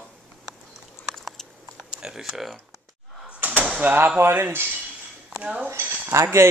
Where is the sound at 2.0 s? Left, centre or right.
Centre.